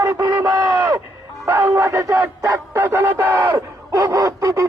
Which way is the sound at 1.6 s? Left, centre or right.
Right.